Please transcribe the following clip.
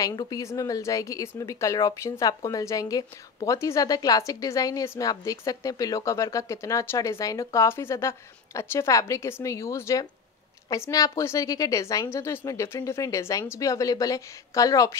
Rupees में मिल जाएगी। इसमें भी कलर ऑप्शंस आपको मिल जाएंगे। बहुत ही ज़्यादा क्लासिक डिज़ाइन है। इसमें आप देख सकते हैं पिलो कवर का कितना अच्छा डिज़ाइन है, काफ़ी ज़्यादा अच्छे फैब्रिक इसमें यूज्ड है। इसमें आपको इस तरीके के डिज़ाइन हैं, तो इसमें different different designs भी अवेलेबल हैं। Colour option.